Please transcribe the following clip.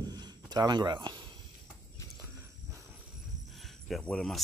Tile and grout. Got one of my